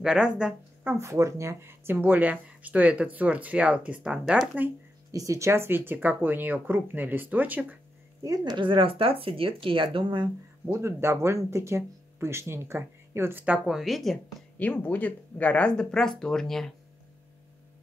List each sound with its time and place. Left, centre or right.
0.0 s speech: centre
0.8 s speech: right; by 4.5 s centre
5.1 s speech: right
8.2 s a woman's voice: right
8.5 s speech: right
10.6 s speech: right
13.7 s a woman's voice: centre
14.6 s speech: centre